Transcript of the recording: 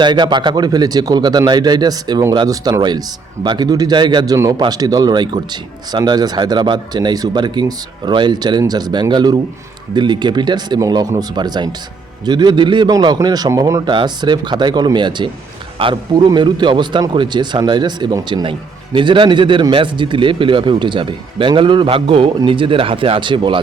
জায়গা পাকা করে ফেলেছে কলকাতা নাইট রাইডার্স এবং রাজস্থান রয়্যালস। বাকি দুটি জায়গার জন্য পাঁচটি দল লড়াই করছে: Sunrisers Hyderabad, Chennai Super Kings, Royal Challengers Bengaluru, Delhi Capitals এবং লখনৌ সুপার জায়ান্টস। যদিও দিল্লি এবং লখনৌয়ের সম্ভাবনাটা স্রেফ খাতায় কলমে আছে, আর পুরো মেরুতে অবস্থান করেছে সানরাইজার্স এবং চেন্নাই। নিজেরা নিজেদের ম্যাচ জিতলে প্লে অফে উঠে যাবে। বেঙ্গালুরুর ভাগ্য নিজেদের হাতে আছে বলা।